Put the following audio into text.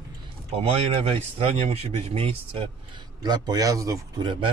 Po mojej lewej stronie musi być miejsce dla pojazdów, które